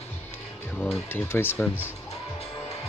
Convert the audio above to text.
Come on, 10 free spins.